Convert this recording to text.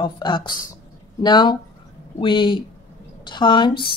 of x. Now we times